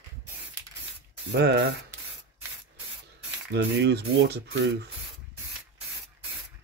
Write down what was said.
There, then use waterproof.